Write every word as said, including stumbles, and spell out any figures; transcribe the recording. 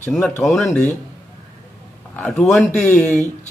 చిన్న టౌన్ అండి. అటువంటి.